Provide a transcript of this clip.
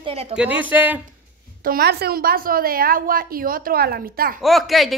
¿Qué dice? Tomarse un vaso de agua y otro a la mitad. Ok, de